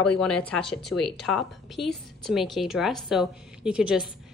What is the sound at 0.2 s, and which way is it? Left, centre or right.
A woman's voice, centre.